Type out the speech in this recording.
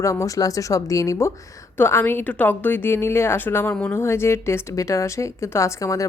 মশলা আছে সব দিয়ে নিব। তো আমি একটু টক দই দিয়ে নিলে আসলে আমার মনে হয় যে টেস্ট বেটার আসে, কিন্তু আজকে আমাদের